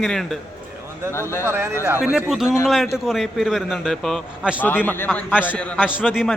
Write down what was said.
എങ്ങനെയുണ്ട്? പിന്നെ പുതുമുഖങ്ങളായിട്ട് കുറെ പേര് വരുന്നുണ്ട്. ഇപ്പോൾ അശ്വതി.